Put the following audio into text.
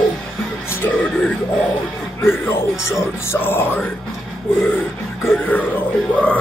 Standing on the ocean side, we can hear the